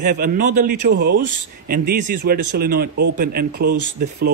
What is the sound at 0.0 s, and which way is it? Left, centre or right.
Speech, right.